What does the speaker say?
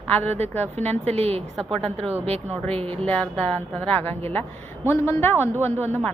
ಆದ್ರೆ ಅದಕ್ಕೆ ಫಿನಾನ್ಸಿಯಲಿ ಸಪೋರ್ಟ್ ಅಂತೂ ಬೇಕು ನೋಡ್ರಿ, ಇಲ್ಲಾರ್ದ ಅಂತಂದ್ರೆ ಆಗಂಗಿಲ್ಲ. ಮುಂದೆ ಮುಂದೆ ಒಂದು ಒಂದು ಒಂದು.